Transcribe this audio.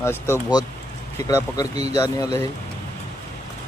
आज तो बहुत खेकड़ा पकड़ के ही जाने वाले हैं.